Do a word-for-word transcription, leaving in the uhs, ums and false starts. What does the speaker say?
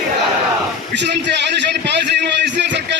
ವಿಶ್ವಸಂಸ್ಥೆಯ ಆದೇಶವನ್ನು ಪಾಲಿಸದಿರುವ ಇಸ್ರೇಲ್ ಸರ್ಕಾರ.